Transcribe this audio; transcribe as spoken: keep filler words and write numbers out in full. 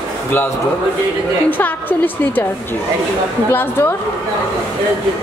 Glass door. তিনশো আটচল্লিশ litre. Glass door.